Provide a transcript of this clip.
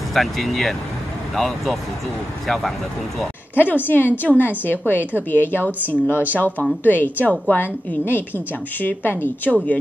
战经验，然后做辅助消防的工作。台九线救难协会特别邀请了消防队教官与内聘讲师办理救援。